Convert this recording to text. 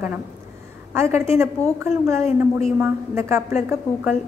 கணம். அதுக்கடுத்து இந்த பூக்கள் உங்களால் எண்ண முடியுமா? இந்த கப்பில் இருக்க பூக்கள்.